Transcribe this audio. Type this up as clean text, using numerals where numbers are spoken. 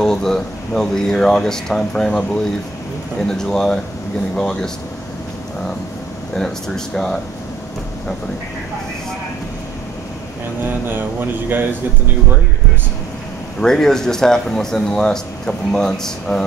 Middle of the year, August time frame, I believe. Okay. End of July, beginning of August. And it was through Scott Company. And then when did you guys get the new radios? The radios just happened within the last couple months.